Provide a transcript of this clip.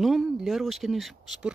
Для Роськиной.